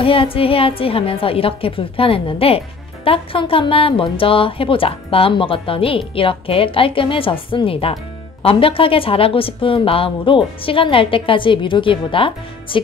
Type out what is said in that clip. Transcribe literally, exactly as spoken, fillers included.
해야지 해야지 하면서 이렇게 불편했는데 딱 한 칸만 먼저 해보자 마음 먹었더니 이렇게 깔끔해졌습니다. 완벽하게 잘하고 싶은 마음으로 시간 날 때까지 미루기보다 지금